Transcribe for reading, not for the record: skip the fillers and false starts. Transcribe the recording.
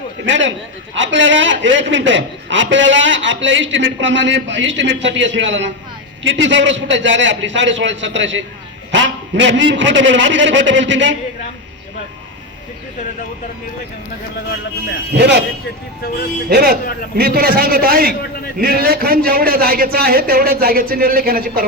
Madam, आपल्याला एक minute, आपल्याला आपल्या एस्टिमेट प्रमाणे एस्टिमेटसाठी यश मिळाला ना? किती चौरस फुटाची जागा आहे आपली? 1650, 1700. हा, मी खोटं बोलून, अधिकारी खोटं बोलतील का? हे बघ, हे बघ, मी तुला सांगतो, ऐक. निर्लेखन जेवढ्या जागेचं आहे तेवढ्या जागेचे निर्लेखनाची परवानगी.